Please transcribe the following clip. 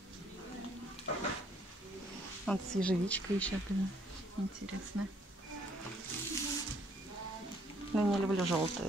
Вот с ежевичкой еще интересно. Но не люблю желтую.